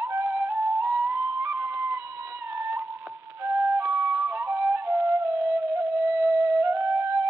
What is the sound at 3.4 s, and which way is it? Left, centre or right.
Flute, right.